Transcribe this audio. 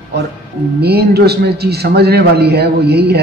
और मेन जो इसमें चीज़ समझने वाली है वो यही है।